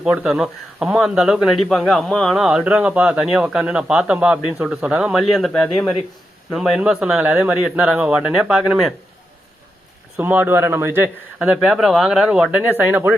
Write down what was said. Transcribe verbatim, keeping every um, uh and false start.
போட்டு தரணும். அம்மா அந்த அளவுக்கு நடிப்பாங்க. அம்மா ஆனால் அழுறாங்கப்பா தனியாக உக்காந்து, நான் பார்த்தேன்பா அப்படின்னு சொல்லிட்டு சொல்றாங்க. மல்லி அந்த அதே மாதிரி நம்ம என்பா சொன்னாங்களே அதே மாதிரி எட்டுனாராங்க. உடனே பார்க்கணுமே, சும்மா ஆடுவார நம்ம விஜய். அந்த பேப்பரை வாங்குறாரு, உடனே சைனை போட்டு.